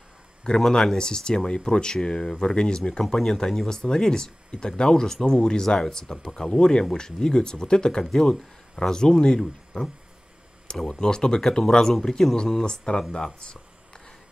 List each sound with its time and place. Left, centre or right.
0.6 s speech: centre